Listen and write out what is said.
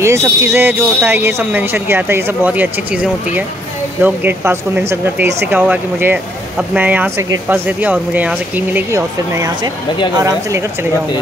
ये सब चीज़ें जो होता है ये सब मेंशन किया जाता है, ये सब बहुत ही अच्छी चीज़ें होती है। लोग गेट पास को मेंशन करते हैं। इससे क्या होगा कि मुझे अब मैं यहाँ से गेट पास दे दिया और मुझे यहाँ से की मिलेगी और फिर मैं यहाँ से आराम से लेकर चले जाऊँगा।